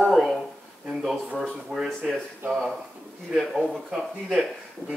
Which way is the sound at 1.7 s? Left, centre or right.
Centre.